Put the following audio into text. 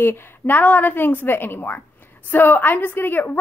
Not a lot of things fit anymore. So I'm just gonna get